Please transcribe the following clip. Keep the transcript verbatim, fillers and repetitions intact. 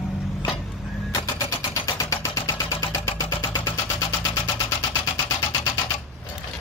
(no speech)